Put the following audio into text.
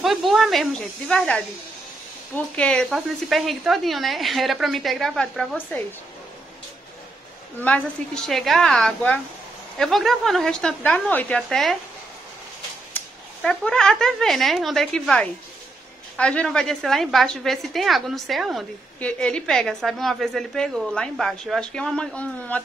Foi burra mesmo, gente, de verdade. Porque passando esse perrengue todinho, né? Era pra mim ter gravado pra vocês. Mas assim que chega a água, eu vou gravando o restante da noite até ver, né? Onde é que vai. Aí o Jerão vai descer lá embaixo e ver se tem água, não sei aonde. Porque ele pega, sabe? Uma vez ele pegou lá embaixo. Eu acho que é uma